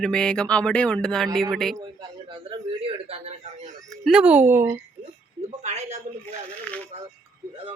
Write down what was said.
ഒരു മേഘം അവിടെ ഉണ്ട്, നാണ്ടി ഇവിടെ. ഇന്ന് പോവോ? ഇന്നിപ്പോ കടയില്ലാത്തോണ്ട് പോയി. അന്നേരം നോക്കാം.